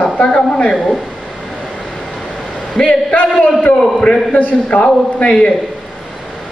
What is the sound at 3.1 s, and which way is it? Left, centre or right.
Speech, left.